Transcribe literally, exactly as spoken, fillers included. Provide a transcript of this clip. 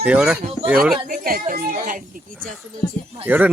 एवढं एवढं एवढं.